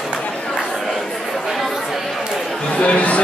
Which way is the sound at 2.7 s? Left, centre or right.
Left.